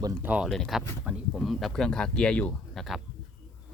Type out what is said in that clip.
บนท่อเลยนะครับวันนี้ผมดับเครื่องคาเกียร์อยู่นะครับ